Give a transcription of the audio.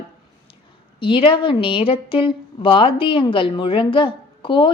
இரவு நேரத்தில் வாத்தியங்கள் முழங்க.